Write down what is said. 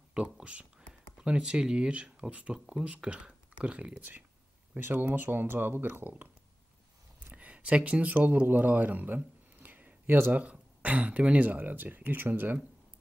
9. Bu da neçə eləyir? 39, 40. 40 eləyəcək. Bu hesablama sualının cavabı 40 oldu. 8-ci sual vurğulara ayrındı. Yazaq. Deməli, necə ayıracağıq? İlk öncə